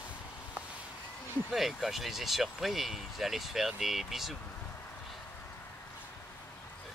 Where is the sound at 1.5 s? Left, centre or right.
Centre.